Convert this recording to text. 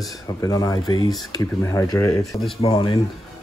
I've been on IVs, keeping me hydrated. This morning,